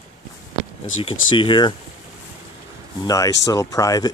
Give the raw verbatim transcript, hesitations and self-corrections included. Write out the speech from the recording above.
As you can see here, nice little private